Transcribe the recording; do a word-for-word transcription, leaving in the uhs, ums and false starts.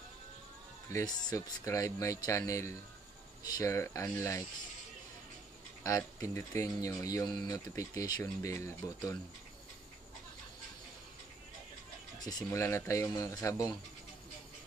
Please subscribe my channel, share and likes, at pindutin nyo yung notification bell button. Magsisimula na tayo mga kasabong.